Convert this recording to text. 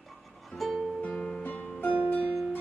(no speech)